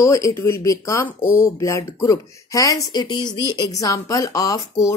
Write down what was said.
So it will become O blood group. Hence, it is the example of